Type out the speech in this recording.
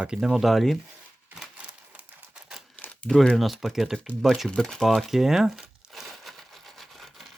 Так, ідемо далі. Другий у нас пакетик. Тут бачу бекпаки.